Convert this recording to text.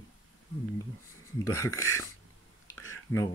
Dark. No.